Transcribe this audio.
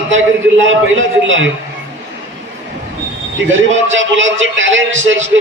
रत्नागिरी जिल्हा हा पहिला जिल्हा आहे की गरिबांच्या मुलांचं टॅलेंट सर्च.